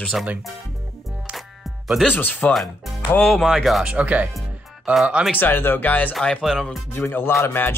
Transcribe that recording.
Or something. But this was fun. Oh my gosh. Okay. I'm excited though, guys. I plan on doing a lot of magic.